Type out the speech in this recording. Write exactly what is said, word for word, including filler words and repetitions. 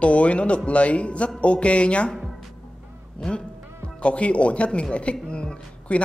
Tối nó được lấy rất ok nhá. Ừ. Có khi ổn nhất mình lại thích Q năm.